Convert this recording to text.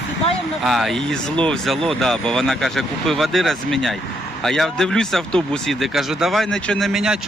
Сідаємо на А, її зло взяло, да, бо вона каже: "Купи води, розміняй". А я дивлюся, автобус їде, кажу: "Давай нічого не міняй".